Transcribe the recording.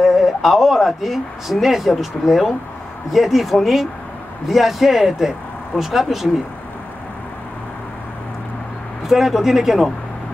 Αόρατη συνέχεια του σπηλαίου, γιατί η φωνή διαχέεται προς κάποιο σημείο που φαίνεται ότι είναι κενό.